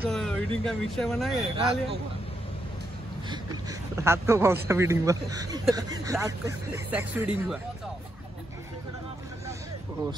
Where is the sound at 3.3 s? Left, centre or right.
Centre.